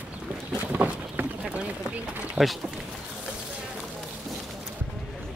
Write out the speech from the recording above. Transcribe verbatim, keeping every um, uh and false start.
Tak oni to pięknie. Chodź.